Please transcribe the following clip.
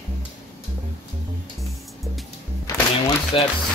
And then once that's